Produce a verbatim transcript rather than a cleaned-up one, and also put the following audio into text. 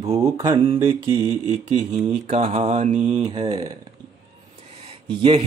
भूखंड की एक ही कहानी है। यही।